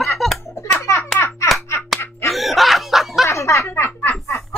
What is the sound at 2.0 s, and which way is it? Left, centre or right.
Slap, left.